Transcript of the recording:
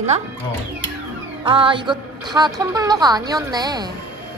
나? 어. 아, 이거 다 텀블러가 아니었네.